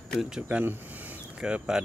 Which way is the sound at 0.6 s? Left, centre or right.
Right.